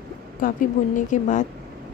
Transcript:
काफ़ी भूनने के बाद।